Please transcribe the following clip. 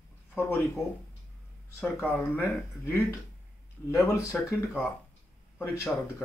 फरवरी को सरकार ने REET level second का परीक्षा रद्द कर।